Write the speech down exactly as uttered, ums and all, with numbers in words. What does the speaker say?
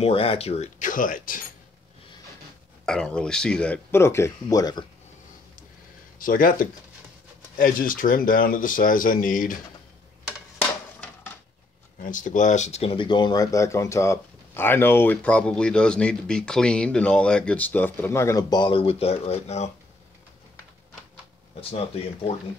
More accurate cut. I don't really see that, but okay, whatever. So I got the edges trimmed down to the size I need. That's the glass. It's gonna be going right back on top. I know it probably does need to be cleaned and all that good stuff, but I'm not gonna bother with that right now. That's not the important